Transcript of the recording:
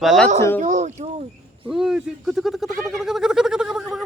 ভালো আছো?